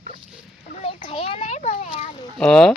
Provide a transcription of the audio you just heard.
मी खाया नाही बघाय आलो. हा.